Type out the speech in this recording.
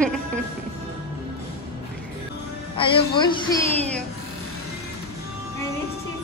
Olha o buchinho.